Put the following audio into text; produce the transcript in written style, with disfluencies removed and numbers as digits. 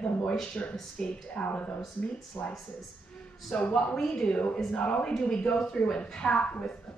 The moisture escaped out of those meat slices. So what we do is not only do we go through and pat with a